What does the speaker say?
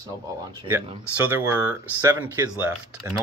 Snowball launcher in them. So there were 7 kids left, and